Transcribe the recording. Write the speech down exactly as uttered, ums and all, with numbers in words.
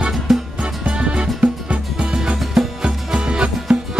(no speech)